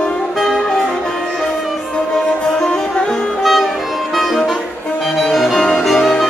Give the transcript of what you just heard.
(no speech)